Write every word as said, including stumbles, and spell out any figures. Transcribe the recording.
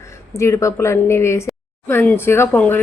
జీడిపప్పులు అన్నీ వేసి మంచిగా పొంగలి.